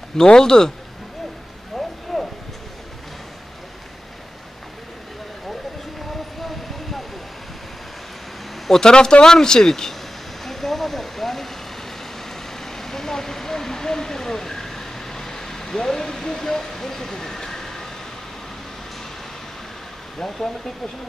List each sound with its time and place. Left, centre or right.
0.2 s speech: left
1.8 s a sound: centre
8.8 s speech: left
10.4 s a sound: centre
12.5 s vehicle: centre
20.2 s speech: centre